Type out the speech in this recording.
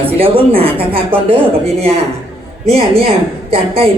สิแล้วเบื้องหน้าคักๆก่อนเด้อบัดนี้เนี่ย จากใกล้